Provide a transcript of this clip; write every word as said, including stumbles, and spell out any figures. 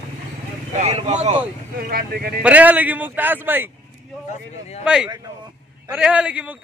Pareha lagi mo taas, bay. Bay. Pareha lagi mo.